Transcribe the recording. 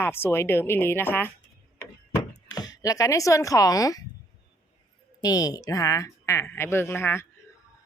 าพสวยเดิมอีหลีนะคะ แล้วก็ในส่วนของ นี่นะคะ อ่ะให้เบิ่งนะคะ